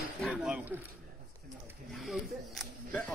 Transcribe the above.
Close it.